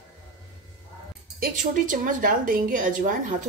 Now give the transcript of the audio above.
एक छोटी चम्मच डाल देंगे अजवाइन। हाथों।